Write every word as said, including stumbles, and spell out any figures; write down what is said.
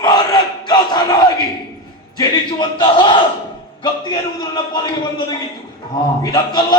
ರಕ್ಕಸನಾಗಿ ಜನಿಸುವಂತಹ ಗತಿ ಎನ್ನುವುದು ನನ್ನ ಪಾಲಿಗೆ ಬಂದೊದಗಿತು. ಹಾ. ಇದಕ್ಕೆಲ್ಲ.